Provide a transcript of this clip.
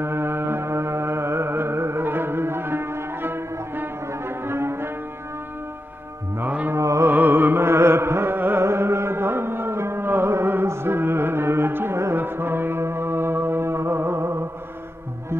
Nağme perdazı cefa.